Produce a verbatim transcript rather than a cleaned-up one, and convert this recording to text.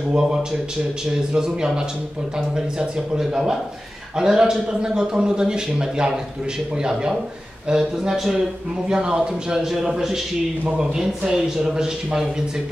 Szczegółowo, czy, czy, czy zrozumiał, na czym ta nowelizacja polegała, ale raczej pewnego tonu doniesień medialnych, który się pojawiał. To znaczy mówiono o tym, że, że rowerzyści mogą więcej, że rowerzyści mają więcej.